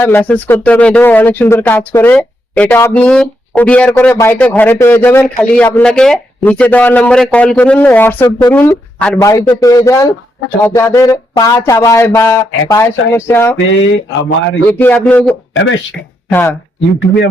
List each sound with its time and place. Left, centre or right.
0.0 s speech: centre
13.7 s speech: left
14.7 s speech: centre
15.5 s speech: left
16.3 s speech: centre